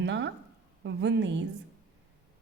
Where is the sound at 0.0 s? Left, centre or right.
Right.